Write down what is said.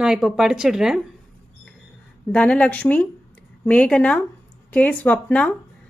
நான் இப்போ படிச்சிடுறேன். தனலக்ஷ்மி, மேகனா, கே ஸ்வப்னா,